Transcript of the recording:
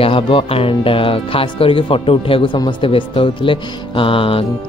ହେବ। ଆଣ୍ଡ ଖାସ୍ କରିକି ଫଟୋ ଉଠାଇବାକୁ ସମସ୍ତେ ବ୍ୟସ୍ତ ହେଉଥିଲେ।